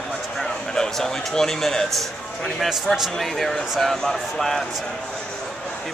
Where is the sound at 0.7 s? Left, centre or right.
Centre.